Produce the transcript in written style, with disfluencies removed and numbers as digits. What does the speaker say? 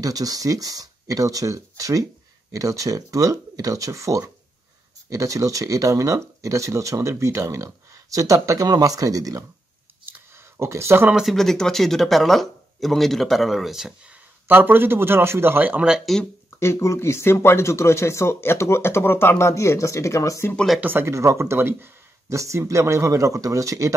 এটা হচ্ছে 6, এটা হচ্ছে 3, এটা হচ্ছে 12, এটা হচ্ছে 4। এটা ছিল হচ্ছে এ টার্মিনাল, এটা ছিল হচ্ছে আমাদের B terminal. So এই তারটাকে আমরা মাঝখানে দিয়ে দিলাম। ওকে, সো এখন আমরা সিম্পলি দেখতে পাচ্ছি এই দুটো প্যারালাল এবং এই দুটো প্যারালাল রয়েছে। তারপরে যদি বোঝার অসুবিধা হয়, আমরা এইগুলো কি সেম পয়েন্টে যুক্ত রয়েছে। সো এত এত বড় তার না দিয়ে জাস্ট এটাকে আমরা সিম্পল একটা সার্কিট ড্র করতে পারি। জাস্ট সিম্পলি আমরা এভাবে ড্র করতে পারি, হচ্ছে এ।